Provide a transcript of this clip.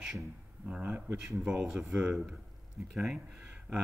All right, which involves a verb, okay?